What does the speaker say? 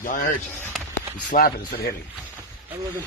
I hurt you. You slap it instead of hitting.